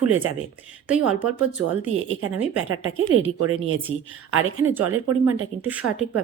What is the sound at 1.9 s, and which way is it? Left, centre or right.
A woman's voice, right.